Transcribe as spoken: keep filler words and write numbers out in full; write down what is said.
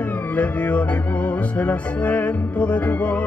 Le dio a mi voz el acento de tu voz.